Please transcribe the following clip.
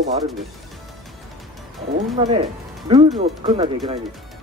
もあるんです。こんなね、ルールを作んなきゃいけないんです。